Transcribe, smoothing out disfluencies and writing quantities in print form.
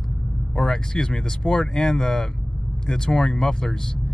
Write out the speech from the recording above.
Or excuse me, the sport and the touring mufflers.